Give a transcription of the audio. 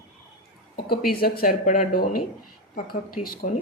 ఒక పిజ్జాకు సరిపడా డోని పక్కకు తీసుకొని.